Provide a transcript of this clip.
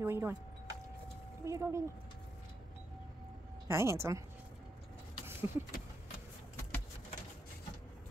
What are you doing? What are you doing, baby? Hi, handsome.